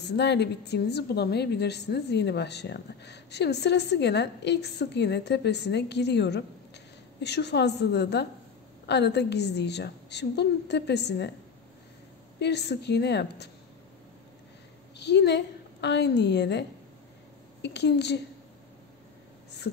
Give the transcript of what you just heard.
Nerede bittiğinizi bulamayabilirsiniz yeni başlayanlar. Şimdi sırası gelen ilk sık iğne tepesine giriyorum ve şu fazlalığı da arada gizleyeceğim. Şimdi bunun tepesine bir sık iğne yaptım. Yine aynı yere ikinci sık